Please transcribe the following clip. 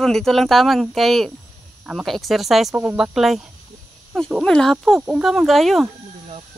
Dito lang taman kay maka-exercise po kog baklay. Ay, may lapok. Uga man kaayo.